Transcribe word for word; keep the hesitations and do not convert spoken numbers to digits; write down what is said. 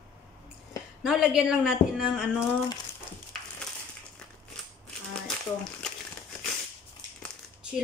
Now, lagyan lang natin ng ano, ah, ito.